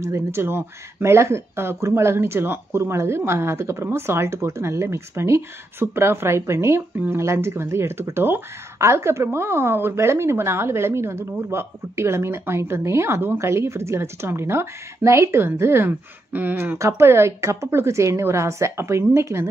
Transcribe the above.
அது என்ன சொல்லுவோம், மிளகு, குருமிளகுன்னு சொல்லுவோம், குருமிளகு, அதுக்கப்புறமா சால்ட்டு போட்டு நல்லா மிக்ஸ் பண்ணி சூப்பராக ஃப்ரை பண்ணி லஞ்சுக்கு வந்து எடுத்துக்கிட்டோம். அதுக்கப்புறமா ஒரு வெளமீன், 4 வெளமீன் வந்து 100 ரூபா குட்டி வெளமீன் வாங்கிட்டு வந்தேன். அதுவும் கழுகி ஃப்ரிட்ஜில் வச்சுட்டோம் அப்படின்னா நைட்டு வந்து கப்ப புழுக்கு செய்யணும்னு ஒரு ஆசை. அப்போ இன்றைக்கி வந்து